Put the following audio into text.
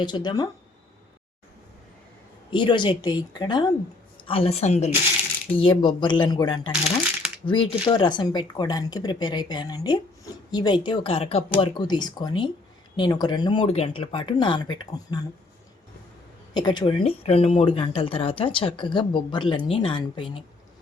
చూద్దామా? ఈరోజైతే ఇక్కడ అలసందలు, ఇయే బొబ్బర్లను కూడా అంటాం కదా, వీటితో రసం పెట్టుకోవడానికి ప్రిపేర్ అయిపోయానండి. ఇవైతే ఒక అరకప్పు వరకు తీసుకొని నేను ఒక 2-3 గంటల పాటు నానబెట్టుకుంటున్నాను. ఇక్కడ చూడండి, 2-3 గంటల తర్వాత చక్కగా బొబ్బర్లన్నీ నానిపోయినాయి.